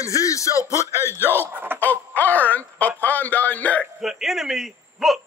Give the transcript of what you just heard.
And he shall put a yoke of iron upon thy neck. The enemy, look.